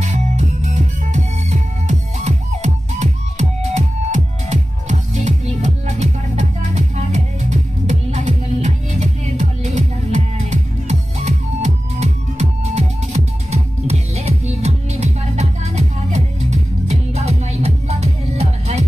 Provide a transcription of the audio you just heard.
(no speech)